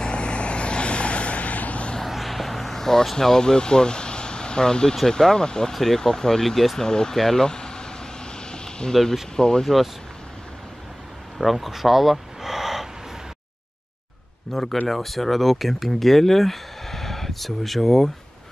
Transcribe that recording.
O aš nelabai kur randu čia pernakvot, reikia kokio lygesnio laukelio. Nu, dar biškį pavažiuosiu. Rankos šąla. Nu ir galiausiai radau kempingėlį. Atsivažiavau.